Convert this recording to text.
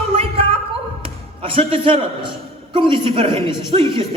Лайдаку. А що ти це робиш? Кому ти ці пироги місиш? Ну їх їсти.